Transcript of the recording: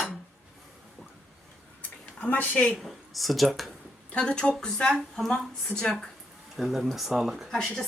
Ama şey Sıcak. Tadı çok güzel ama sıcak. Ellerine sağlık. Aşırı.